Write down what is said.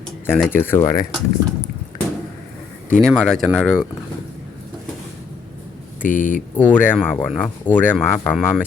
ပြန်လဲကြိုဆိုပါရစေ။ဒီနေ့မှာတော့ကျွန်တော်တို့ဒီအိုးထဲမှာပေါ့နော်အိုးထဲမှာဘာမှမ